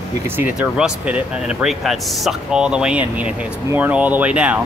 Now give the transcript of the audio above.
You can see that they're rust pitted and the brake pads sucked all the way in, meaning it's worn all the way down.